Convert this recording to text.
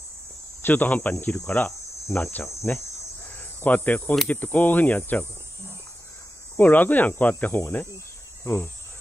中途半端に切るから、なっちゃうね。こうやって、ここで切って、こういう風にやっちゃうから。これ楽じゃん、こうやって方がね。うん。